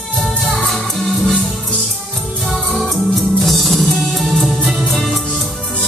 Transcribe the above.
(no speech)